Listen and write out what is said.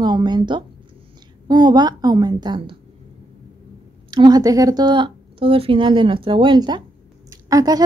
Aumento, cómo va aumentando. Vamos a tejer todo el final de nuestra vuelta. Acá ya.